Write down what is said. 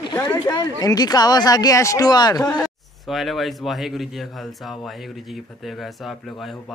इनकी Kawasaki S2R। So hello guys, Waheguru ji का खालसा, वाहेगुरु जी की फतेह। कैसा आप लोग आए हो।